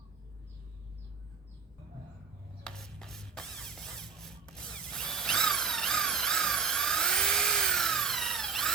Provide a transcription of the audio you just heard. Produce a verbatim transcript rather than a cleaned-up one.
(no speech)